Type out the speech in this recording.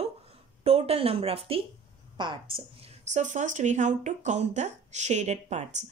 Total number of the parts. So first we have to count the shaded parts.